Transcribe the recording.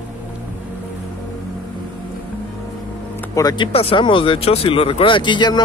Por aquí pasamos, de hecho, si lo recuerdan, aquí ya no